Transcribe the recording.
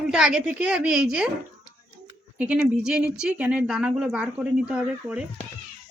আগে থেকে আমি এই যে এখানে ভিজিয়ে নিচ্ছি, কেন দানাগুলো বার করে নিতে হবে পরে।